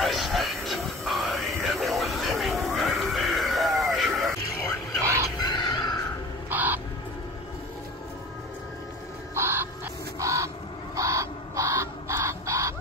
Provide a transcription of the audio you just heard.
I am your living nightmare. Your nightmare.